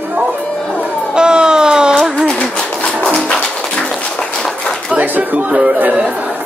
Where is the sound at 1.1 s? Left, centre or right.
Centre.